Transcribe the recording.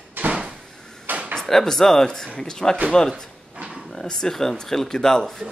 וואס דער רבי זאגט, א געשמאקע ווארט, א שיחה אין חלק י"א.